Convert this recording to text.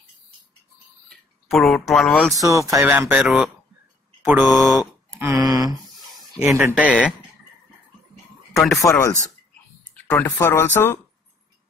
ఇప్పుడు 12 volts 5 ampere. ఇప్పుడు ఏంటంటే 24 volts, 24 volts.